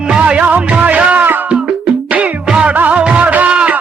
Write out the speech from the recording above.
மாயா மாயா நீ வாடா வாடா.